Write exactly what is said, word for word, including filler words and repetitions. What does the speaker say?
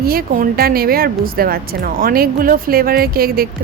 গিয়ে কোনটা নেবে আর বুঝতে পারছে না। অনেকগুলো ফ্লেভারের কেক দেখতে।